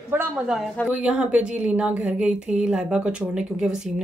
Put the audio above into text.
बड़ा मज़ा आया था। तो यहाँ पे जी लीना घर गई थी लाइबा को छोड़ने, क्योंकि वसीम ने।